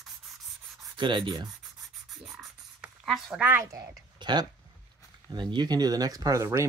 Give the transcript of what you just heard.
Good idea. Yeah, that's what I did. Okay. And then you can do the next part of the rainbow.